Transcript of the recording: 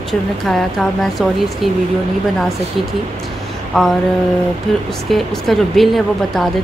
बच्चों ने खाया था। मैं सॉरी उसकी वीडियो नहीं बना सकी थी। और फिर उसका जो बिल है वो बता।